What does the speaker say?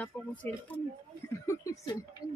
Wala po akong cellphone. Cellphone.